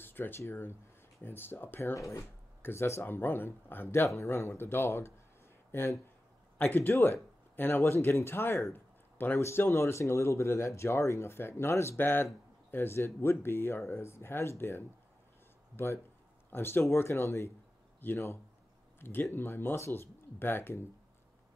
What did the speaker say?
Stretchier and apparently, because that's, I'm running. I'm definitely running with the dog. And I could do it, and I wasn't getting tired, but I was still noticing a little bit of that jarring effect. Not as bad as it would be or as it has been, but I'm still working on the, you know, getting my muscles back in.